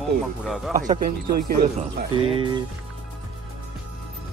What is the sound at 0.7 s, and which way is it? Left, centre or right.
Speech, right.